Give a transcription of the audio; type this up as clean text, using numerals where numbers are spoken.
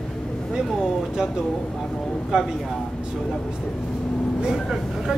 でもちゃんとお上が承諾してる。